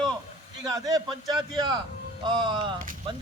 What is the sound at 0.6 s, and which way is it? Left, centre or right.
A man's voice, centre.